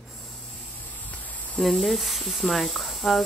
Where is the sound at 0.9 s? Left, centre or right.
Left.